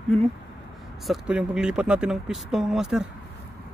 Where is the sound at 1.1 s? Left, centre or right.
Centre.